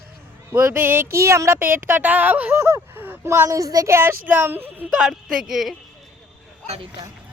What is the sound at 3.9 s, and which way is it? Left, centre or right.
Speech, right.